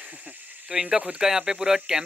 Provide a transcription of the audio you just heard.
तो इनका खुद का यहाँ पे पूरा कैंप।